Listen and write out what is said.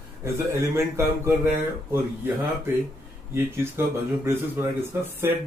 As a element काम कर रहा है और यहाँ पे ये चीज का बाजू में ब्रेसेस बना के इसका सेट।